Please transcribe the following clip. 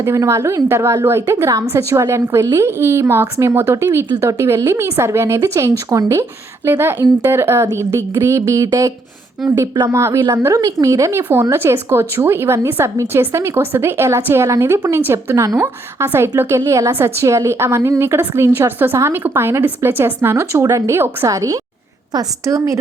చదివిన వాళ్ళు, ఇంటర్ వాళ్ళు అయితే గ్రామ సచివాలయానికి వెళ్ళి ఈ మార్క్స్ మెమోతోటి వీటితోటి వెళ్ళి మీ సర్వే అనేది చేయించుకోండి. లేదా ఇంటర్, అది degree, BTech, diploma వీళ్ళందరూ మీకు మీరే మీ ఫోన్లో చేసుకోవచ్చు. ఇవన్నీ సబ్మిట్ చేస్తే మీకు వస్తుంది. ఎలా చేయాలనేది ఇప్పుడు నేను చెప్తున్నాను. ఆ సైట్లోకి వెళ్ళి ఎలా సెర్చ్ చేయాలి అవన్నీ నేను ఇక్కడ స్క్రీన్ షాట్స్తో సహా మీకు పైన డిస్ప్లే చేస్తున్నాను, చూడండి ఒకసారి. ఫస్ట్ మీరు.